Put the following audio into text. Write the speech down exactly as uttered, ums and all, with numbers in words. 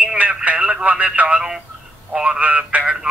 मैं फैन लगवाना चाह रहा हूँ और पैड्स।